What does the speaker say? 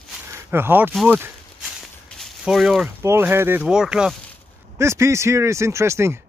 A hardwood for your ball-headed war club. This piece here is interesting.